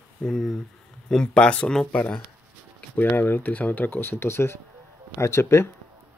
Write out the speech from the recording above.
Un paso, ¿no? Para que pudieran haber utilizado otra cosa. Entonces, HP.